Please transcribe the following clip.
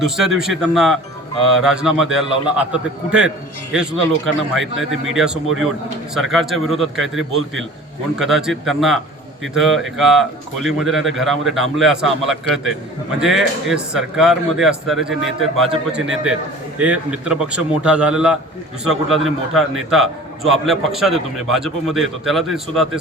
दुसऱ्या दिवशी त्यांना राजीनामा द्यायला लावला. आता ते कुठे आहेत हे सुद्धा लोकांना माहीत नाही. ते मीडियासमोर येऊन सरकारच्या विरोधात काहीतरी बोलतील म्हणून कदाचित त्यांना तिथं एका खोलीमध्ये नाही तर घरामध्ये डांबलं असं आम्हाला कळतंय. म्हणजे हे सरकारमध्ये असणारे जे नेते आहेत, भाजपचे नेते आहेत, हे मित्रपक्ष मोठा झालेला दुसरा कुठला तरी मोठा नेता जो आपल्या पक्षात येतो, म्हणजे भाजपमध्ये येतो, त्याला तरी सुद्धा ते.